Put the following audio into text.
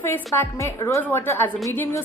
Face pack में rose water as a medium use.